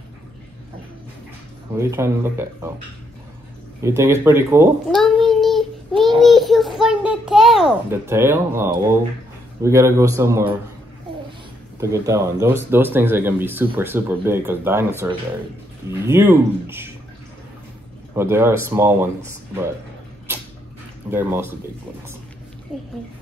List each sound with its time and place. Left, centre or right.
1.8 s speech: centre
3.8 s a child's voice: centre
11.8 s speech: centre
18.1 s speech: centre
21.1 s speech: centre